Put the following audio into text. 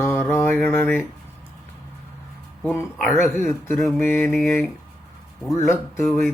நாராயணனே, உன் அழகு திருமேனியை உள்ளத்து.